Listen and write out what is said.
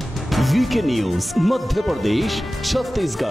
VK News, Madhya Pradesh, Chhattisgarh.